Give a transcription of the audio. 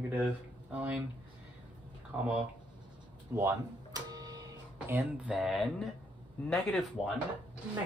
-9, comma 1, and then -1,